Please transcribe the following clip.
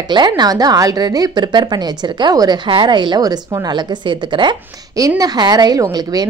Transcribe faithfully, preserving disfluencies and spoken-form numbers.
நான் வந்து already prepare பண்ணி வச்சுருக்கேன் ஒரு ஹேர் ஆயிலை ஒரு ஸ்பூன் அளவுக்கு சேர்த்துக்கிறேன். இந்த ஹேர் ஆயில் உங்களுக்கு வேணும்.